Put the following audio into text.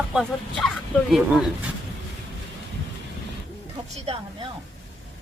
와서 쫙 돌리고 갑시다 하면.